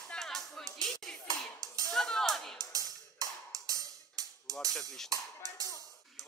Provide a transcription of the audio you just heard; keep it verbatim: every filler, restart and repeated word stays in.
Та ходіть усі здорові! Ну, вообще отлично.